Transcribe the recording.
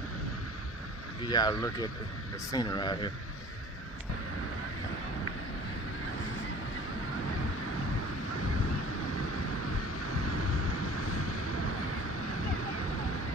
Give y'all a look at the scenery out here.